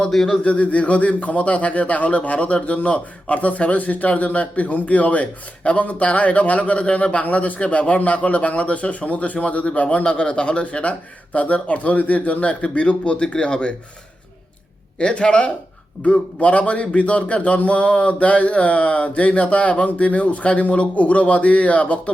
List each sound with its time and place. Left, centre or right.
0.1 s speech: centre
0.4 s a man's voice: left
14.9 s a man's voice: left